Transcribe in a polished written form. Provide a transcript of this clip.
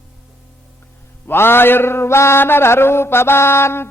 వాయుర్వానరరూపవాన్.